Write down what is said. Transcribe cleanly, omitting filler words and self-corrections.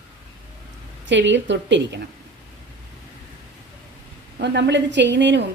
ചെവിയിൽ തൊട്ടിരിക്കണം. അപ്പോൾ നമ്മളിത് ചെയ്യുന്നതിന് മുമ്പ്